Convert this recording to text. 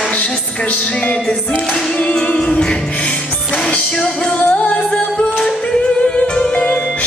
Же скажи, ти зміг все, що було, забути?